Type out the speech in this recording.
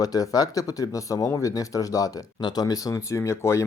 Ефекти, потрібно самому від них страждати. Натомість функцію м'якої.